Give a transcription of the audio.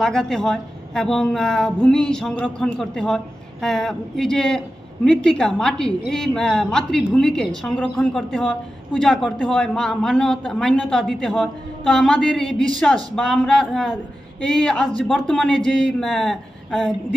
লাগাতে হয় এবং ভূমি সংরক্ষণ করতে হয়। এই যে মৃত্তিকা মাটি, এই মাতৃভূমিকে সংরক্ষণ করতে হয়, পূজা করতে হয়, মান্যতা দিতে হয়। তো আমাদের এই বিশ্বাস বা আমরা এই আজ বর্তমানে যেই।